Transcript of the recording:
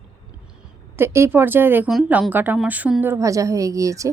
তো এই পর্যায়ে দেখুন লঙ্কাটা আমার সুন্দর ভাজা হয়ে গিয়েছে।